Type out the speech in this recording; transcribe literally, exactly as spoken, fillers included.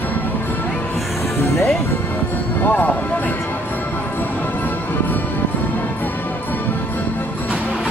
Nee? Oh. Moment.